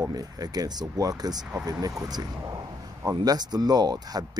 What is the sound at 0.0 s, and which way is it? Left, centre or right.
Speech, right.